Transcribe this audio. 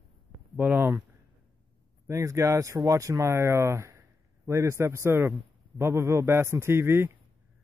But thanks guys for watching my latest episode of Bubbaville Bassin TV.